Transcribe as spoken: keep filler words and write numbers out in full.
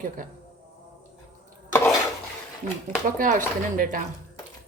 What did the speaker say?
ഒക്കെ ഉപ്പൊക്കെ ആവശ്യത്തിനുണ്ട് കേട്ടോ.